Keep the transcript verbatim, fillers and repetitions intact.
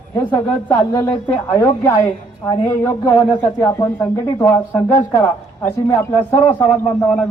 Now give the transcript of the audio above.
हे सगळं चाललेलं आहे ते अयोग्य आहे आणि हे योग्य होण्यासाठी आपण संघटित व्हा, संघर्ष करा, अशी मी आपल्या सर्व समाज बांधवांना.